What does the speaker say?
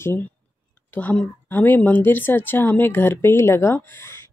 तो हमें मंदिर से अच्छा हमें घर पे ही लगा।